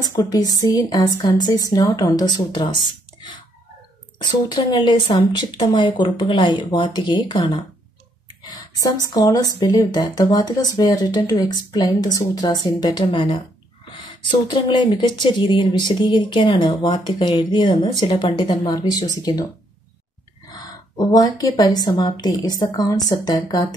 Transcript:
Could be seen as concise note on the sutras. സൂത്രങ്ങളിലെ സംക്ഷിപ്തമായ കുറിപ്പുകളായി വാർത്തികയെ കാണാം. Some scholars believe that the Vartikas were written to explain the sutras in better manner. സൂത്രങ്ങളെ മികച്ച രീതിയിൽ വിശദീകരിക്കാനാണ് വാർത്തിക എഴുതിയതെന്ന് ചില പണ്ഡിതന്മാർ വിശ്വസിക്കുന്നു. Vakya Parisamapti is the concept that.